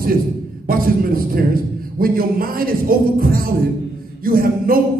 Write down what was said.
This. Watch this, Minister Terrence. When your mind is overcrowded, you have no